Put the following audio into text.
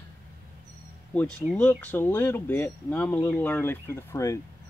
which looks a little bit, and I'm a little early for the fruit,